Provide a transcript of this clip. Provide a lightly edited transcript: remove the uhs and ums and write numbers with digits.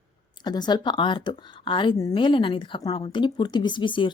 ಅದೊಂದು ಸ್ವಲ್ಪ ಆರ್ತು. ಆರಿದ ಮೇಲೆ ನಾನು ಇದಕ್ಕೆ ಹಾಕೊಂಡು ಹಾಕೊತೀನಿ. ಪೂರ್ತಿ ಬಿಸಿ ಬಿಸಿ.